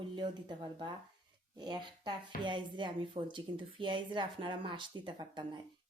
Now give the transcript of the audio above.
হইলেও দিতে পারবা। একটা পেঁয়াজরে আমি ফলছি, কিন্তু পেঁয়াজরে আপনারা মাছ দিতে পারতেন না।